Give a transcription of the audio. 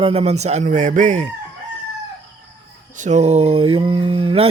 Naman sa 9. So, yung last